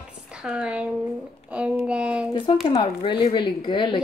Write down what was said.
Next time, and then this one came out really, really good. Look.